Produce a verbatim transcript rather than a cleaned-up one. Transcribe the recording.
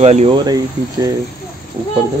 वाली हो रही पीछे ऊपर।